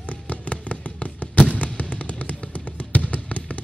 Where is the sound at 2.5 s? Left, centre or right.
Left.